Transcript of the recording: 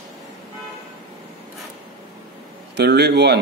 3-1.